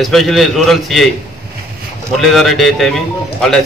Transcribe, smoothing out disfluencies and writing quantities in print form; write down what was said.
Especially rural CI Muralidhar Reddy అయితేమి, వాళ్ళ.